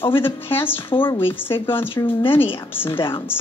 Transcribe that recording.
Over the past 4 weeks, they've gone through many ups and downs.